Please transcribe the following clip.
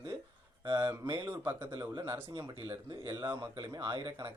மேலூர் பக்கத்தில் உள்ள நரசிங்கம்பட்டியிலேருந்து எல்லா மக்களுமே ஆயிரக்கணக்கான.